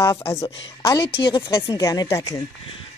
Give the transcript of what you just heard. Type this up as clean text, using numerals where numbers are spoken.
Also alle Tiere fressen gerne Datteln.